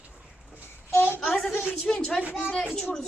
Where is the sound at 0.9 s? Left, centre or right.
Left.